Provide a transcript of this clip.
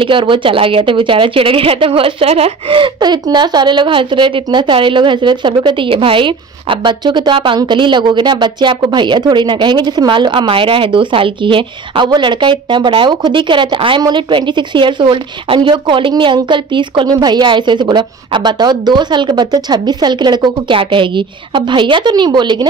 और वो चला गया था बेचारा, चिढ़ गया था बहुत सारा। तो इतना सारे लोग हंस रहे थे, इतना सारे लोग हंस रहे थे, सब लोग कहते ये भाई अब बच्चों के तो आप अंकल ही लगोगे ना, बच्चे आपको भैया थोड़ी ना कहेंगे। जैसे मान लो अमायरा है, 2 साल की है, अब वो लड़का इतना बड़ा है, वो खुद ही कह रहा था I am only 26 years old and you are calling me uncle, please call me भैया, ऐसे ऐसे बोला। अब बताओ 2 साल का बच्चा 26 साल के लड़कों को क्या कहेगी, अब भैया तो नहीं बोलेगी ना।